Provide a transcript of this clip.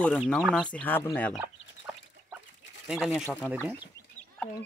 Não nasce rabo nela. Tem galinha chocando aí dentro? Tem.